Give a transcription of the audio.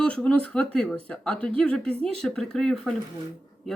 Щоб воно схватилося, а тоді вже пізніше прикрию фольгою. Я